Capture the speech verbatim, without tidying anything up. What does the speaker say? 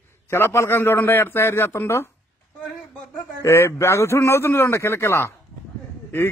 శిలాపలకాన్ని చూడండి ఎట్ట తయారు చేస్తుండో. ఏ బ్యాగు చూడండి, నవ్వుతుంది చూడండి కిలకిల. ఈ.